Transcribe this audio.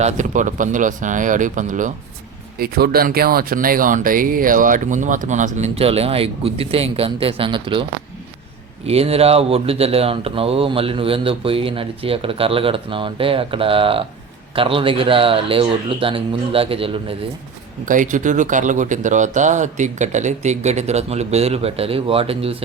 రాత్రిపూట పందులు వస్తున్నాయి, అడవి పందులు. ఇవి చూడ్డానికేమో చిన్నవిగా ఉంటాయి, వాటి ముందు మాత్రం మనం అసలు నించోలేం. అవి గుద్దితే ఇంకంతే సంగతులు. ఏందిరా ఒడ్లు జల్లే అంటున్నావు, మళ్ళీ నువ్వేందో పోయి నడిచి అక్కడ కర్రలు కడుతున్నావు అంటే, అక్కడ కర్రల దగ్గర లేవు ఒడ్లు, దానికి ముందు దాకే జల్లుండేది. ఇంకా ఈ చుట్టూరు కర్రలు కొట్టిన తర్వాత తీగ కట్టాలి. తీగ కట్టిన తర్వాత మళ్ళీ బెదురు పెట్టాలి. వాటిని చూసి.